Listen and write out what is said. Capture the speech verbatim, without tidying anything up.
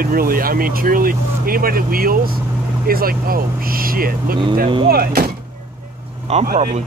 Really, I mean, truly, anybody that wheels is like, oh shit, look at that. What? I'm probably.